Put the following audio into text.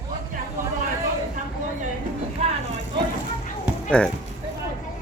Evet.